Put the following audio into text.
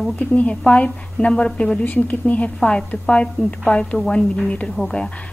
वो कितनी है? 5। Number of revolution कितनी है? 5। तो 5 इंटू 5 तो 1 मिलीमीटर हो गया।